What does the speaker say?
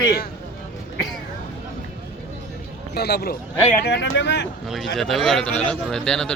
డబ్బులు. మనకి జతగా కడుతున్నారు. పెద్ద.